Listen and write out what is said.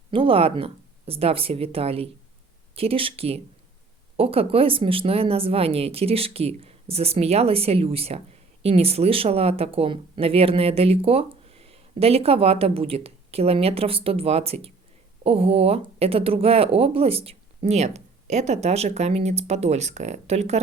Ну ладно, здався Віталій. Терешки. О, какое смешное название, Терешки, засмеялась Люся. И не слышала о таком. Наверное, далеко? Далековато будет, километров 120. Ого, это другая область? Нет, это та же Каменец-Подольская, только.